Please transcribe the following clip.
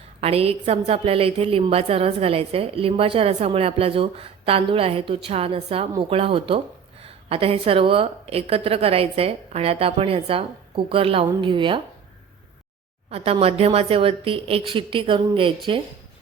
आणि 1 चमचा आपल्याला इथे लिंबाचा रस घालायचा आहे. लिंबाच्या रसामुळे आपला जो तांदूळ आहे तो छान असा मोकळा होतो. आता हे सर्व एकत्र करायचं आहे आणि आता आपण ह्याचा कुकर लावून घेऊया. आता मध्यम आचेवरती एक शिट्टी करून घ्यायची.